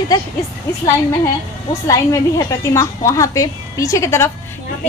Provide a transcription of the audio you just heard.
तक इस लाइन में है, उस लाइन में भी है प्रतिमा, वहाँ पे पीछे की तरफ।